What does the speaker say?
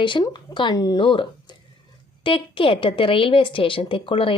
കണ്ണൂർ. തെക്കേ അറ്റത്തെ railway station, തെക്കുള്ള.